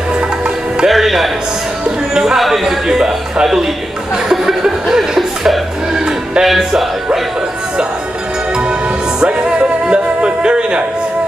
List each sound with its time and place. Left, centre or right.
0.8 s music: centre
1.9 s speech: centre
2.3 s speech: centre
4.3 s music: centre
6.4 s music: centre
9.2 s music: centre